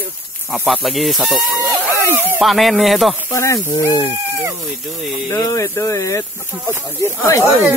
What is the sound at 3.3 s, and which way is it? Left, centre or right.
Speech, left.